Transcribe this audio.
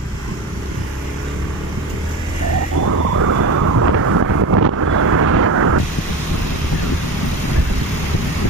(no speech)